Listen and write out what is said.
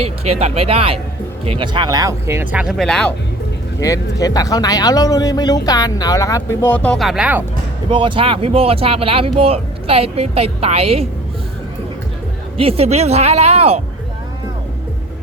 เคนตัดไม่ได้ เคนกระชากแล้ว เคนกระชากขึ้นไปแล้ว เคนตัดเข้าในเอาแล้วลูกนี้ไม่รู้กันเอาละครับพี่โบโตกลับแล้วพี่โบกระชากพี่โบกระชากไปแล้วพี่โบไต่ไปไต่ไต่20วิสุดท้ายแล้ว